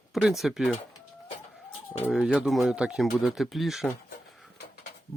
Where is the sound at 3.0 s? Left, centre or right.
Centre.